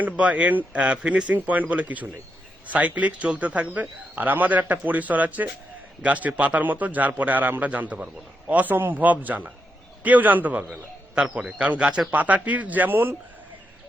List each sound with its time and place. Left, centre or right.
0.0 s a man's voice: right
12.1 s a man's voice: right